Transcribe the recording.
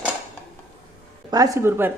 பாசிப்பருப்பு.